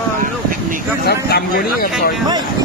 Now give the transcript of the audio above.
ลูก เทคนิค ถ้าต่ำกว่านี้ก็ปล่อย ไม่